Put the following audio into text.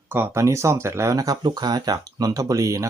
ก็ตอนนี้ซ่อมเสร็จแล้วนะครับ ลูกค้าจากนนทบุรีนะ